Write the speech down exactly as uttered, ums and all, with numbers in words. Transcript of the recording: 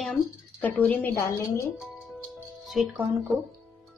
हम कटोरी में डाल लेंगे स्वीट कॉर्न को।